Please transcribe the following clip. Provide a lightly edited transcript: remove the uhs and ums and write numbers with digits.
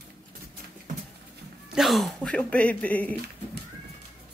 No, little baby.